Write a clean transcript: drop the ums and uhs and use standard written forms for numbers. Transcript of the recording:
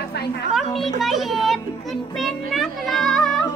ก็มีกระเย็บขึ้นเป็นนักร้อง